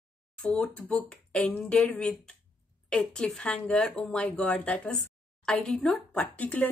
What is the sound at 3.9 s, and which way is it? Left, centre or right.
Speech, left.